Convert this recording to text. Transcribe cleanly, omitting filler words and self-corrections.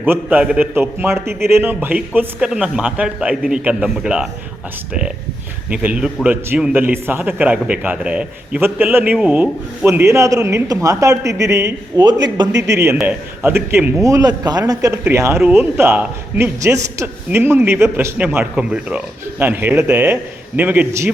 ಗೊತ್ತಾಗದೆ ತಪ್ಪು ಮಾಡ್ತಿದ್ದೀರೇನೋ ಭಯಕ್ಕೋಸ್ಕರ ನಾನು ಮಾತಾಡ್ತಾ ಇದ್ದೀನಿ ಕಂದಮ್ಮಗಳ, ಅಷ್ಟೇ. ನೀವೆಲ್ಲರೂ ಕೂಡ ಜೀವನದಲ್ಲಿ ಸಾಧಕರಾಗಬೇಕಾದ್ರೆ ಇವತ್ತೆಲ್ಲ ನೀವು ಒಂದೇನಾದರೂ ನಿಂತು ಮಾತಾಡ್ತಿದ್ದೀರಿ, ಓದ್ಲಿಕ್ಕೆ ಬಂದಿದ್ದೀರಿ ಅಂದರೆ ಅದಕ್ಕೆ ಮೂಲ ಕಾರಣಕರ್ತರು ಯಾರು ಅಂತ ನೀವು ಜಸ್ಟ್ ನಿಮಗೆ ನೀವೇ ಪ್ರಶ್ನೆ ಮಾಡ್ಕೊಂಬಿಟ್ರು. ನಾನು ಹೇಳಿದೆ ನಿಮಗೆ ಜೀವ.